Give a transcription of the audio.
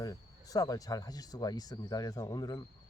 수확을 잘 하실 수가 있습니다. 그래서 오늘은